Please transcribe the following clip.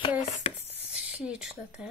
To jest śliczne też.